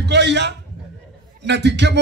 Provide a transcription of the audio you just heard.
Ngoia na ti.